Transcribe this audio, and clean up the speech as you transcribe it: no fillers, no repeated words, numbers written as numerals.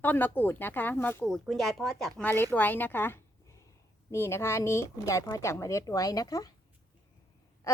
ต้นมะกรูดนะคะมะกรูดคุณยายเพาะจากเมล็ดไว้นะคะ นี่นะคะอันนี้คุณยายเพาะจากเมล็ดไว้นะคะ